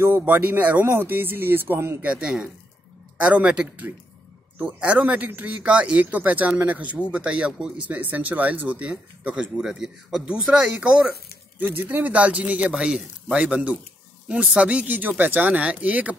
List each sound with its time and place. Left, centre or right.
0.0 s speech: right
2.0 s a man's voice: centre
11.5 s a man's voice: right